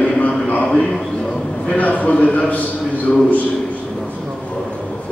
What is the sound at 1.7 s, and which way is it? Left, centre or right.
Speech, left.